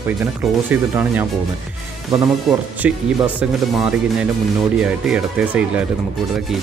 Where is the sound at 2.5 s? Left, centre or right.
Centre.